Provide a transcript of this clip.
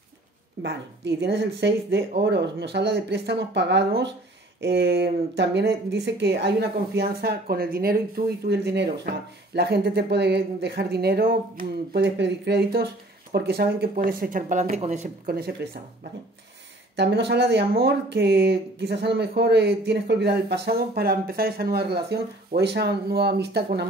Vale, y tienes el 6 de oros, nos habla de préstamos pagados. También dice que hay una confianza con el dinero y tú y tú y el dinero. O sea, la gente te puede dejar dinero, puedes pedir créditos porque saben que puedes echar para adelante con ese préstamo, ¿vale? También nos habla de amor, que quizás a lo mejor tienes que olvidar el pasado para empezar esa nueva relación o esa nueva amistad con amor.